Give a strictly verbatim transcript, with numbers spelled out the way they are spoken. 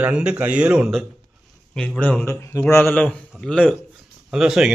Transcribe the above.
രണ്ട് കയ്യിലും ഉണ്ട്, ഇവിടെ ഉണ്ട്. ഇത് കൂടാതല്ലോ നല്ല നല്ല രസമായി.